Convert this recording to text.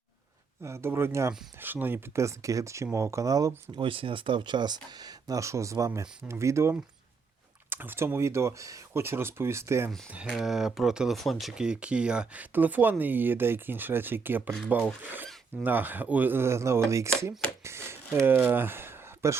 Доброго дня, шановні підписники і глядачі мого каналу. Ось і настав час нашого з вами відео. В цьому відео хочу розповісти про телефончики, які я. Телефон і деякі інші речі, які я придбав на OLX. Першу